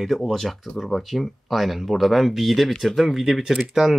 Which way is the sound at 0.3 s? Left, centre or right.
Centre.